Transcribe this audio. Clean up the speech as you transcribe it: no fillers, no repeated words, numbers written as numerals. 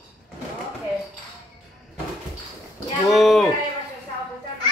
Wow.